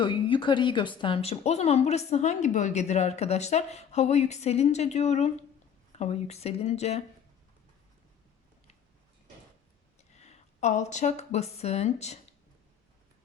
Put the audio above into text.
Yukarıyı göstermişim. O zaman burası hangi bölgedir arkadaşlar? Hava yükselince diyorum. Hava yükselince alçak basınç.